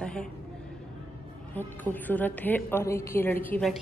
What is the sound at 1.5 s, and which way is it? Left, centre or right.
A woman's voice, centre.